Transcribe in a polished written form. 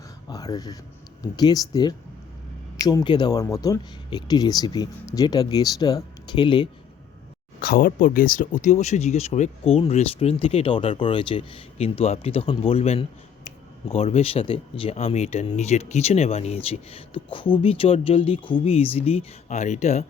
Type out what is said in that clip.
আর গেস্টদের চমকে দেওয়ার মতন একটি রেসিপি, যেটা গেস্টরা খেলে, খাওয়ার পর গেস্টরা অতি অবশ্যই জিজ্ঞেস করবে কোন রেস্টুরেন্ট থেকে এটা অর্ডার করা হয়েছে। কিন্তু আপনি তখন বলবেন গর্বের সাথে যে আমি এটা নিজের কিচেনে বানিয়েছি। তো খুবই চটজলদি, খুবই ইজিলি, আর এটা।